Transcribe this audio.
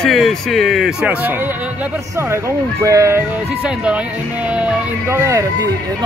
Si associa. Le persone comunque si sentono in dovere di